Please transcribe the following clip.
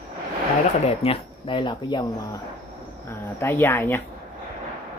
Trái rất là đẹp nha. Đây là cái dòng trái dài nha.